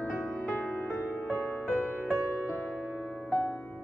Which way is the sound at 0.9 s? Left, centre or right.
Left.